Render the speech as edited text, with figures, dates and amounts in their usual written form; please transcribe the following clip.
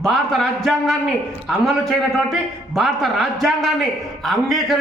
భారత రాజ్యాంగాన్ని అమలు చేయనటువంటి, భారత రాజ్యాంగాన్ని.